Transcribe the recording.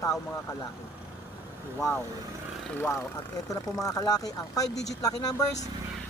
Tao, mga kalaki. Wow. Wow. At ito na po, mga kalaki, ang 5-digit lucky numbers.